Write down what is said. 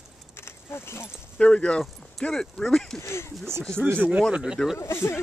Okay. Here we go. Get it, Ruby. As soon as you wanted to do it.